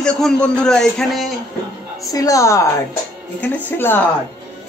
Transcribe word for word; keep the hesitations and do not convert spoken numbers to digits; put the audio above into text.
দেখুন বন্ধুরা, এখানে স্যালাড, এখানে স্যালাড।